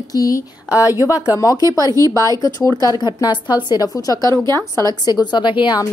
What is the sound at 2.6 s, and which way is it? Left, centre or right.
A woman's voice, left.